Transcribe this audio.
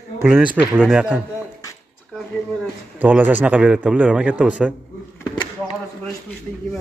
Puli nechi pul? Pulini yaqin. Chiqqan fermadan chiqqan. To'g'irlasa shunaqa beradi bular ham katta bo'lsa. Xudo xohlasa birinchi tug'ishda 20.